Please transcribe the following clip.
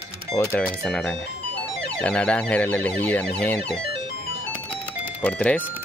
Otra vez esa naranja. La naranja era la elegida, mi gente. Por 3.